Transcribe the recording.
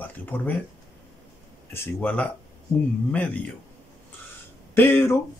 Partido por B es igual a 1/2. Pero